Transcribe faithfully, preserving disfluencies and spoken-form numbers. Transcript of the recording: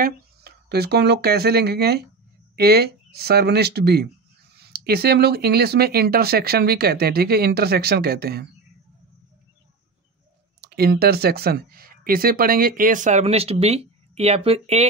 तो इसको हम लोग कैसे लिखेंगे, ए सर्वनिष्ठ बी। इसे हम लोग इंग्लिश में इंटरसेक्शन भी कहते हैं, ठीक है, इंटरसेक्शन कहते हैं, इंटरसेक्शन। इसे पढ़ेंगे ए सर्वनिष्ठ बी या फिर ए।